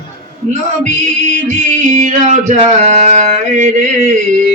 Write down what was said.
নবীজি রোজায় রে।